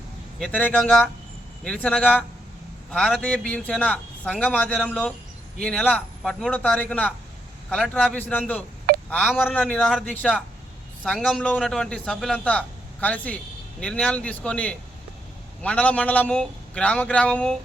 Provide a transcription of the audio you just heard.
వ్యతిరేకంగా నిరసనగా భారతీయ భీమసేన సంఘం ఆధ్వర్యంలో ఈ నెల 13వ తారీఖున కలెక్టర్ ఆఫీస్ నందు ఆమరణ నిరాహార దీక్ష సంఘంలో ఉన్నటువంటి సభ్యులంతా కలిసి నిర్ణయాలు తీసుకొని మండల మండలము, గ్రామ గ్రామము,